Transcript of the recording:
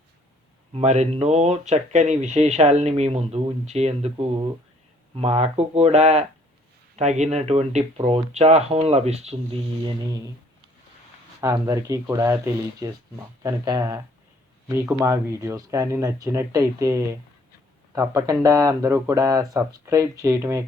మరెన్నో చక్కని విశేషాలని మీ ముందు ఉంచేందుకు మాకు కూడా తగినటువంటి ప్రోత్సాహం లభిస్తుంది అని అందరికీ కూడా తెలియచేస్తున్నాం. కనుక మీకు మా వీడియోస్ కానీ నచ్చినట్టయితే తప్పకుండా అందరూ కూడా సబ్స్క్రైబ్ చేయటమే.